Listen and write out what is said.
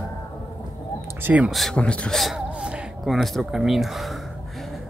Seguimos con nuestro camino.